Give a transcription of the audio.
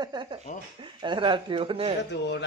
Oh. Enek radione. Itu.